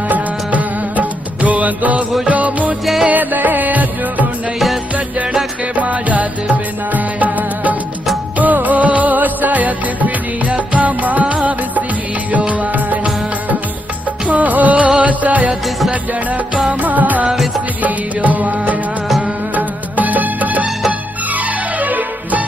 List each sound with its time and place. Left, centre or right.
0.1 s music: right
2.8 s music: centre
3.1 s music: right
5.8 s music: right
14.2 s music: right
16.8 s music: right
21.7 s music: right